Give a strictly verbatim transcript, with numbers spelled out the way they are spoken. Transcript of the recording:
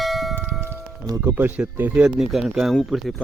અમે કપાસિયા તે છે જ નહીં, કારણ કે આ ઉપરથી.